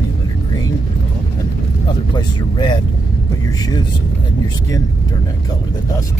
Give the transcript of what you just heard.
that are green, and other places are red, but your shoes and your skin turn that color. The dust.